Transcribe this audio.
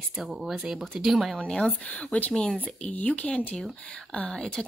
Still was able to do my own nails, which means you can too. It took